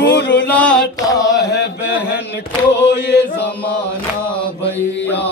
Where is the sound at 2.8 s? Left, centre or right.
Left.